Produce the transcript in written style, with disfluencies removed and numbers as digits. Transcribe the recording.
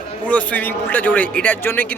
পুরো সুইমিং পুলটা জুড়ে। এটার জন্য।